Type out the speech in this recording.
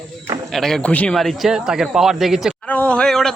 এটাকে ঘুষি মারিচ্ছে, তাকে পাওয়ার দেখিচ্ছে। আরে ও হয়ে ওটা।